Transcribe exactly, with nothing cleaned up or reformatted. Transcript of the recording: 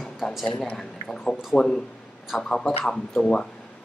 การใช้งานการคงทนนะครับเขาก็ทำตัว